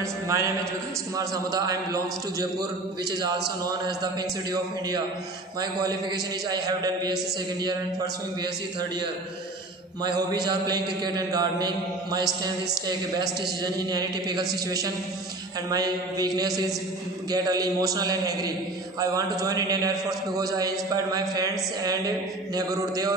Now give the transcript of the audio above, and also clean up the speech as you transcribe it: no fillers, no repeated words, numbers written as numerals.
My name is Vikas Kumar Samoda. I belongs to Jaipur, which is also known as the Pink City of India. My qualification is I have done BSc second year and pursuing BSc third year. My hobbies are playing cricket and gardening. My strength is take the best decision in any typical situation, and my weakness is get early emotional and angry. I want to join Indian Air Force because I inspired my friends and neighborhood. They